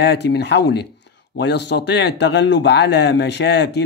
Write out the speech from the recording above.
من حوله، ويستطيع التغلب على مشاكل.